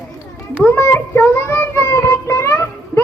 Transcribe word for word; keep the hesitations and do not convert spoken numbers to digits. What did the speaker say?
Bu marş çalınınca yüreklere.